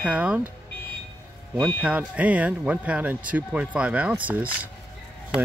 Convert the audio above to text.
Pound, 1 pound and 1 pound and 2.5 ounces.